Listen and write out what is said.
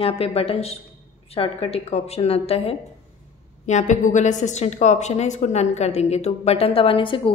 यहाँ पे button shortcut एक ऑप्शन आता है, यहाँ पे गूगल असिस्टेंट का ऑप्शन है, इसको नन कर देंगे तो बटन दबाने से।